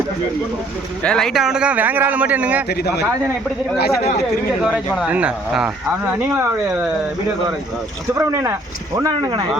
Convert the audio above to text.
ஏ லைட்டாக அவனுக்கா வேங்குற ஆள் மட்டும் என்னங்க? எப்படி திரும்பி வீடியோ கவரேஜ் பண்ணலாம். என்ன? ஆ. நீங்களும் வீடியோ கவரேஜ். சுப்பிரமணியண்ணே, ஒன்றா என்னங்கண்ணே.